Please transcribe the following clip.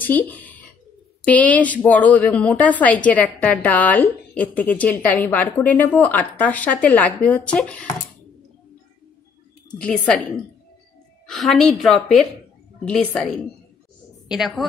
বেশ বড় এবং মোটা সাইজের একটা ডাল, এর থেকে জেলটা আমি বার করে নেব। আর তার সাথে লাগবে হচ্ছে গ্লিসারিন, হানি ড্রপের গ্লিসারিন। এ দেখো,